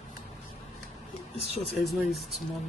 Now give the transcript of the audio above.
This short hair is not easy to manage.